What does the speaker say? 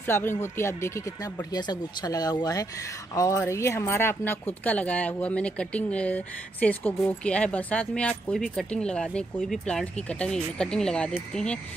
Flowering होती है। आप देखिए कितना बढ़िया सा गुच्छा लगा हुआ है और ये हमारा अपना खुद का लगाया हुआ, मैंने कटिंग से इसको ग्रो किया है। बरसात में आप कोई भी कटिंग लगा दें, कोई भी प्लांट की कटिंग लगा देती हैं।